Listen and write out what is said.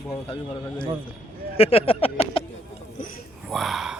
বড় খাবি, বড় খাবি।